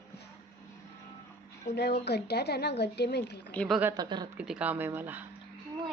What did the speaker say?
उधर वो गड्ढा था ना, गड्ढे में गिर गया. हे बघ, आता घरात किती काम आहे मला.